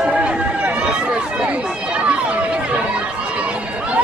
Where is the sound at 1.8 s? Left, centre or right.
Right.